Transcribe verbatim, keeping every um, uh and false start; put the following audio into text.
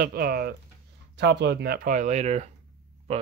Up uh, top loading that probably later.